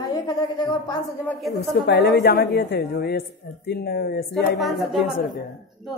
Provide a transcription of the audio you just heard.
1000 की जगह 500 जमा किए। उसको पहले भी जमा किए थे, जो ये 3 SBI में 300 रुपये।